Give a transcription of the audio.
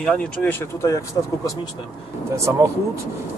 Ja nie czuję się tutaj jak w statku kosmicznym. Ten samochód.